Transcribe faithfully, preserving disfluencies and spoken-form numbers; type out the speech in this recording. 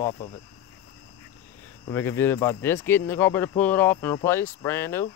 Off of it. We'll make a video about this getting the carburetor pulled off and replaced, brand new.